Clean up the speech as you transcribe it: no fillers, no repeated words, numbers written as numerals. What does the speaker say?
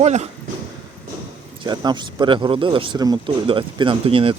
Поля. Чи там щось перегородили, щось ремонтують. Давайте підемо тоді не.